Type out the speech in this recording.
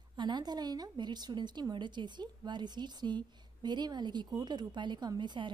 అనాథలైన merit స్టూడెంట్స్ని murder చేసి వారి సీట్స్ని వేరే వాళ్ళకి కోట్ల రూపాయలకు అమ్మేశారు.